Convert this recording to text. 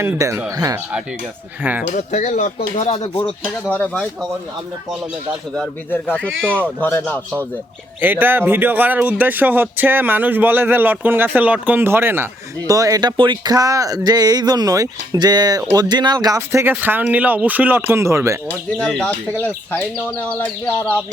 দেন। হ্যাঁ। ঠিক আছে। হ্যাঁ। ছোটোর থেকে লটকন ধরে, আর গরুর থেকে ধরে ভাই, তখন আপনার কলমে গাছ হবে, আর বীজের গাছের তো ধরে না সহজে। এটা ভিডিও করার উদ্দেশ্য হচ্ছে মানুষ বলে যে লটকন গাছে লটকন ধরে না, তো এটা পরীক্ষা যে এই জন্যই যে অরিজিনাল গাছ থেকে সায়ন নিলে অবশ্যই লটকন ধরবে। অরিজিনাল গাছ থেকে সাইন নেওয়া লাগবে, আর।